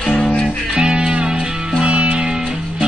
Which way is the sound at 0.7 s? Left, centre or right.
Right.